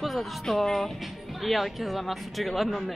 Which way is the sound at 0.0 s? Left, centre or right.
Centre.